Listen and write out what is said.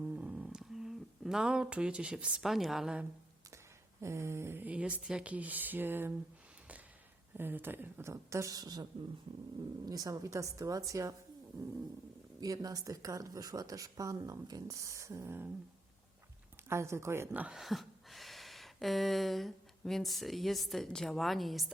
No, czujecie się wspaniale. Jest jakiś, to też że niesamowita sytuacja. Jedna z tych kart wyszła też panną, więc, ale tylko jedna. Więc jest działanie, jest